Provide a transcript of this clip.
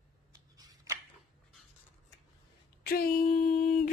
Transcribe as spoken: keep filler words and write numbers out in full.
Ring.